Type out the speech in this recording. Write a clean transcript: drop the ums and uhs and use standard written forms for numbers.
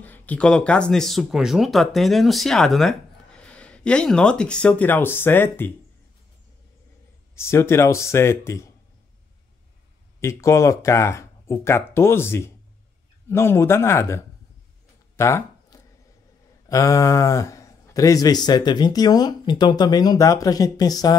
Que colocados nesse subconjunto atendem ao enunciado, né? E aí note que se eu tirar o 7, e colocar o 14, não muda nada, tá? 3 vezes 7 é 21, então também não dá para a gente pensar.